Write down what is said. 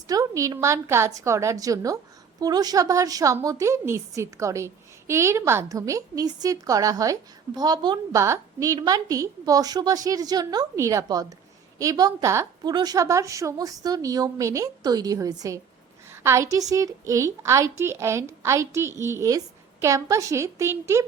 নির্মাণ কাজ করার জন্য পুরসভার সম্মতি নিশ্চিত করে। এর মাধ্যমে নিশ্চিত করা হয় ভবন বা নির্মাণটি বসবাসের জন্য নিরাপদ এবং তা পুরসভার সমস্ত নিয়ম মেনে তৈরি হয়েছে। আইটিসির এই IT and ITES ক্যাম্পাসে তিনটি।